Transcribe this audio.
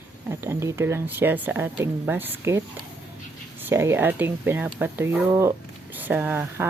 At andito lang siya sa ating basket. Siya ay ating pinapatuyo sa